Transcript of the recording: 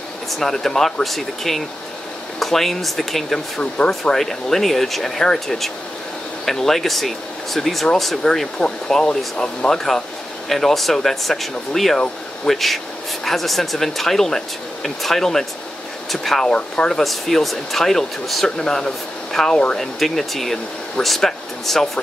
It's not a democracy. The king claims the kingdom through birthright and lineage and heritage and legacy. So these are also very important qualities of Magha, and also that section of Leo, which has a sense of entitlement to power. Part of us feels entitled to a certain amount of power and dignity and respect and self-respect.